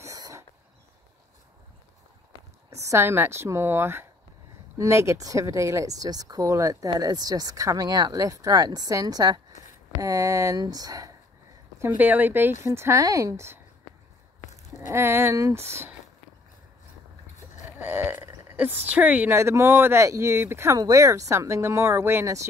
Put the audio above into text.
So much more negativity, let's just call it, that is just coming out left, right and center and can barely be contained. And it's true, you know, the more that you become aware of something, the more awareness